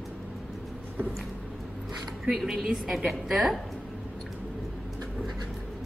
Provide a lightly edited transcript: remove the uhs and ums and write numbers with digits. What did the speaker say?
Quick release adapter.